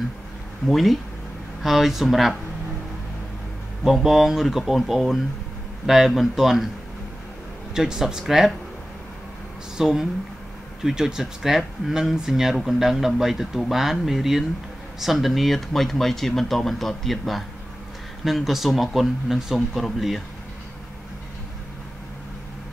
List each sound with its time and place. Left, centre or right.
0.7 s speech: centre
3.8 s speech: centre
7.7 s speech: centre
9.8 s speech: centre